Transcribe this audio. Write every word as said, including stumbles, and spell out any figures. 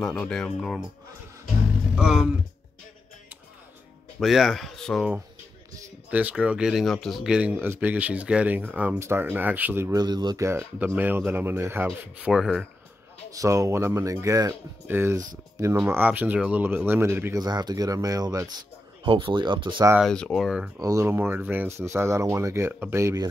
Not no damn normal. Um, but yeah, so this girl getting up to getting as big as she's getting, I'm starting to actually really look at the male that I'm gonna have for her. So what I'm gonna get is, you know, my options are a little bit limited because I have to get a male that's hopefully up to size or a little more advanced in size. I don't wanna get a baby and